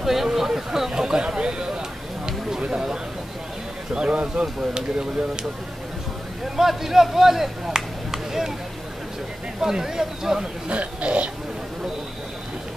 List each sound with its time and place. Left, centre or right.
0.0 s a sound: centre
2.7 s a sound: centre
3.9 s speech: right
6.5 s speech: centre
9.6 s speech: centre
10.7 s speech: right